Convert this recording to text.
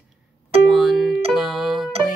One, la,